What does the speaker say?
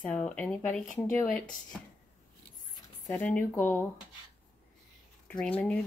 So anybody can do it. Set a new goal, dream a new